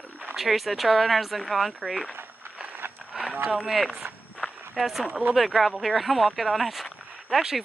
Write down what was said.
Cherry said trail runners and concrete don't mix. I have a little bit of gravel here. I'm walking on it. It actually